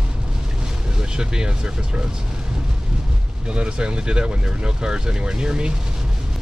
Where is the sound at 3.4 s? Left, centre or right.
Right.